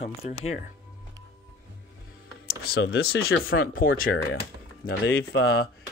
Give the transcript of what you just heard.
Come through here. So this is your front porch area. Now they've